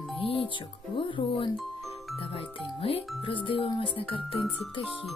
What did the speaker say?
Синичок, ворон. Давайте й ми роздивимось на картинці птахів.